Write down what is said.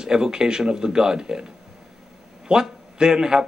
Evocation of the Godhead. What then happened?